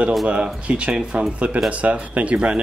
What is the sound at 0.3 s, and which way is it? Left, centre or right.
Speech, right.